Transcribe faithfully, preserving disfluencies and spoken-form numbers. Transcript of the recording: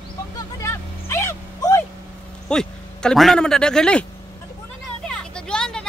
Bangga ka dia. Ayaw! Uy! Uy, kalibunan naman dada girl eh. Kalibunan na dia. Itujuan na.